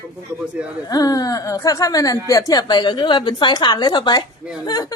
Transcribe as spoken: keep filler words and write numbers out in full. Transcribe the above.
ผมผมก็บ่เชื่อเลย เออเออข้าข้ามันนั่นเปรียบเทียบไปก็คือว่าเป็นฝ่ายค้านเลยเท่าไป แม่นครับ